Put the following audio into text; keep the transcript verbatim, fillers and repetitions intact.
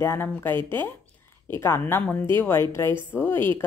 మధ్యాహ్నంకైతే ఇక అన్నం ఉంది, వైట్ రైస్. ఇక.